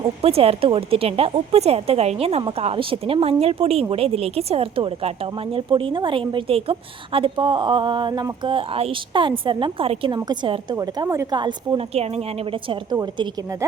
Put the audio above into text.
ഉപ്പ് ചേർത്ത് കൊടുത്തിട്ടുണ്ട്. ഉപ്പ് ചേർത്ത് കഴിഞ്ഞ് നമുക്ക് ആവശ്യത്തിന് മഞ്ഞൾപ്പൊടിയും കൂടെ ഇതിലേക്ക് ചേർത്ത് കൊടുക്കാം കേട്ടോ. മഞ്ഞൾപ്പൊടി എന്ന് പറയുമ്പോഴത്തേക്കും അതിപ്പോൾ നമുക്ക് ഇഷ്ടാനുസരണം കറിക്ക് നമുക്ക് ചേർത്ത് കൊടുക്കാം. ഒരു 1/4 സ്പൂണൊക്കെയാണ് ഞാനിവിടെ ചേർത്ത് കൊടുത്തിരിക്കുന്നത്.